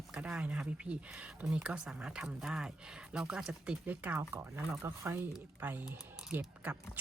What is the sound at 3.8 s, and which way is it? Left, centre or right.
Speech, right.